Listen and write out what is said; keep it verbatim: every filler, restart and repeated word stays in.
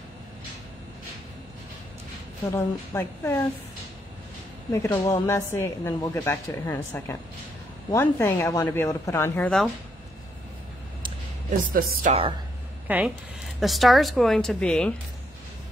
Put on like this, make it a little messy, and then we'll get back to it here in a second. One thing I want to be able to put on here though is the star, okay? The star is going to be